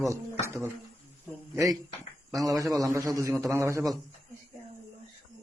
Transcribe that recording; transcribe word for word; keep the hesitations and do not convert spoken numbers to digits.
বল, আস্তে বল। এই, বাংলা ভাষা বল, আমরা সব বুঝি মতো বাংলা ভাষা বল।